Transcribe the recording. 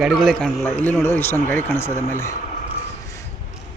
ಗಾಡಿಗಳೇ ಕಾಣಲ್ಲ. ಇಲ್ಲಿ ನೋಡಿದ್ರೆ ಇಷ್ಟೊಂದು ಗಾಡಿ ಕಾಣಿಸ್ತದೆ ಮೇಲೆ.